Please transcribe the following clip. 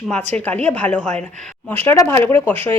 মাছের কালিয়া ভালো হয় না। মশলাটা ভালো করে কষা হয়ে।